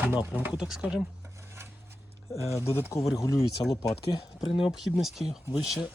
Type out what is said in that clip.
Напрямку, так скажемо. Додатково регулюються лопатки при необхідності вище.